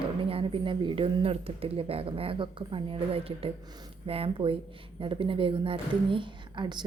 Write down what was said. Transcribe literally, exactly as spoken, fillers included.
അതുകൊണ്ട് ഞാൻ പിന്നെ വീഡിയോ ഒന്നും എടുത്തിട്ടില്ല. വേഗം വേഗമൊക്കെ പണികൾ ഇതാക്കിയിട്ട് വേഗം പോയി. എന്നിട്ട് പിന്നെ വൈകുന്നേരത്ത് ഇനി അടിച്ച്.